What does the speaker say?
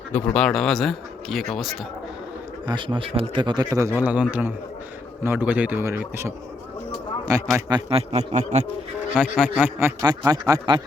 দুপুর 12টা বাজে, কি এক অবস্থা। হাঁস মাস ফালতে কত একটা জ্বলা যন্ত্রণা, নেওয়া ঢুকাই যাইতে পারে ভিতরে সব। আয় আয় আয় আয় আয় আয় আয় আয় আয় আয় আয় আয় আয় আয়।